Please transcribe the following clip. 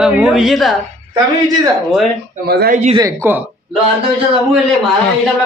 હું વિજેતા. તમે વિજેતા? ઓય. તો મજા આવી ગઈ છે કો. લો, આ તો વિચાર હું એટલે મારા હિસાબે.